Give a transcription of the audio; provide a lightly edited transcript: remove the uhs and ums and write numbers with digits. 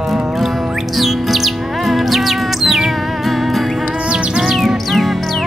(no speech)